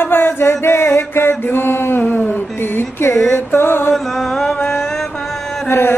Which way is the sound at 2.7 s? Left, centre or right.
Left.